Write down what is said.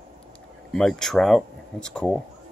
Mike Trout. That's cool.